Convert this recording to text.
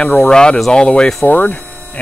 Mandrel rod is all the way forward.